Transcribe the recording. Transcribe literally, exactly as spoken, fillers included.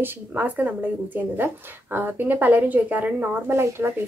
Sheet mask നമ്മൾ use ചെയ്യുന്നത്. പിന്നെ പലരും ചോദിക്കാറുണ്ട് നോർമലായിട്ടുള്ള ഫേസ്